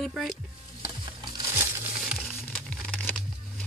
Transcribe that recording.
Bright.